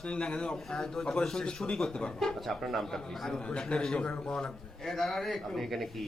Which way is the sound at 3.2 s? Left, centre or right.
Centre.